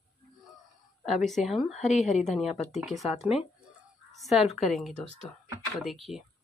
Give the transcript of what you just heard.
अब इसे हम हरी हरी धनिया पत्ती के साथ में सर्व करेंगे दोस्तों। तो देखिए।